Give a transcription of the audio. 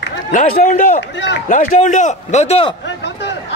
Last round, last round Gautam.